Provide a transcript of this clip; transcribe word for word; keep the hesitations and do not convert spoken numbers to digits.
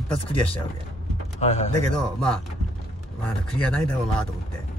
発クリアしたわけ。はいはいはい。だけど、まあ、まあクリアないだろうなと思って。